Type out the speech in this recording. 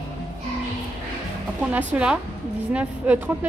Après on a ceux-là, 39